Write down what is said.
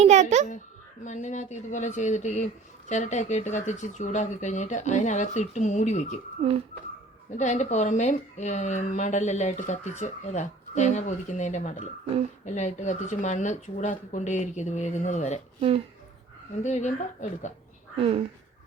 ഇതിന്റെ അകത്ത്? മണ്ണിനകത്ത് ഇതുപോലെ ചെയ്തിട്ട് ഈ ചിരട്ടയൊക്കെ ഇട്ട് കത്തിച്ച് ചൂടാക്കി കഴിഞ്ഞിട്ട് അതിനകത്ത് ഇട്ട് മൂടി വയ്ക്കും. എന്നിട്ട് അതിന്റെ പുറമേയും മടലെല്ലാം ഇട്ട് കത്തിച്ച്, ഏതാ തേങ്ങ പൊതിക്കുന്നതിന്റെ മടൽ എല്ലാം ഇട്ട് കത്തിച്ച് മണ്ണ് ചൂടാക്കിക്കൊണ്ടേയിരിക്കും ഇത് വേകുന്നത് വരെ. എന്ത് കഴിയുമ്പോൾ എടുക്കാം.